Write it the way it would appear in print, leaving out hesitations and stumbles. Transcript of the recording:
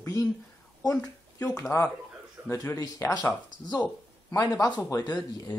Rubin und, jo klar, natürlich Herrschaft. So, meine Waffe heute, die